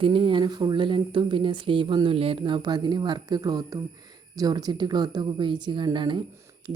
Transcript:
ഇതിന് ഞാൻ ഫുള്ള് ലെങ്ത്തും പിന്നെ സ്ലീവൊന്നും ഇല്ലായിരുന്നു. അപ്പോൾ അതിന് വർക്ക് ക്ലോത്തും ജോർജറ്റ് ക്ലോത്തൊക്കെ ഉപയോഗിച്ച് കണ്ടാണ്.